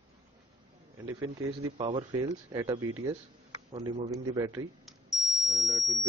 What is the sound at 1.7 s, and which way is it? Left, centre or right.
Speech, centre.